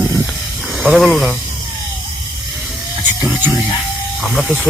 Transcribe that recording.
কথা বলবো না। আচ্ছা, তোরা চলে যা। আমরা তো।